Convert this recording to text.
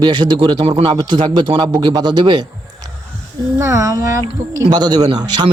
বিয়ে শাদী করে তোমার কোনো আপত্তি থাকবে? তোমার আব্বু কি বাধা দেবে? না, আমার আব্বু কি বাধা দেবে না। স্বামী।